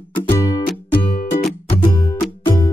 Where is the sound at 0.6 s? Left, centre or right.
Left.